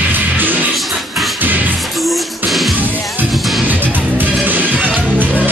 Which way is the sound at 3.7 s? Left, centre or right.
Right.